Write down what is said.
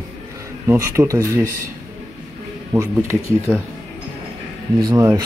Но что-то здесь, может быть, какие-то, не знаю,